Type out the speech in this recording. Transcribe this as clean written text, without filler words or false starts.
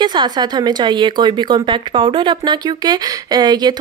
के साथ साथ हमें चाहिए कोई भी कॉम्पैक्ट पाउडर अपना, क्योंकि ये।